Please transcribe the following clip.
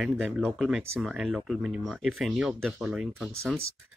Find them local maxima and local minima if any of the following functions.